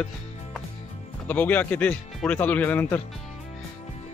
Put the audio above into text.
आता बघूया किती पुढे चालून गेल्यानंतर.